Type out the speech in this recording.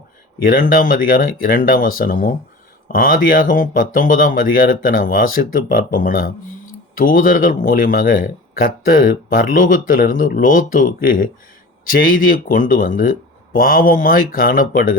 2ஆம் அதிகாரம் 2ஆம் வசனமும் ஆதியாகமம் 19ஆம் அதிகாரத்தை நான் வாசித்து பார்ப்போம்னா, தூதர்கள் மூலியமாக கர்த்தர் பரலோகத்திலிருந்து லோத்துவுக்கு செய்தியை கொண்டு வந்து பாவமாய் காணப்படுகிற.